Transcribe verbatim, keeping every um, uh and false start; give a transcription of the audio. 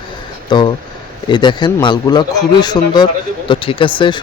তো এই দেখেন মালগুলো খুবই সুন্দর। তো ঠিক আছে।